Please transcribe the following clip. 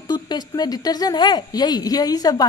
Toothpaste में detergent है, यही सब।